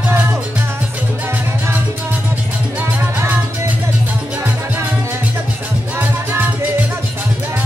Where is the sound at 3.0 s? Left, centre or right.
Right.